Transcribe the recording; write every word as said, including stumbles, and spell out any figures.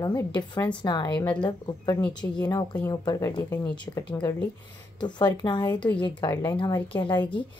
में डिफरेंस ना आए, मतलब ऊपर नीचे ये ना हो, कहीं ऊपर कर दिया कहीं नीचे कटिंग कर ली तो फ़र्क ना आए, तो ये गाइडलाइन हमारी कहलाएगी।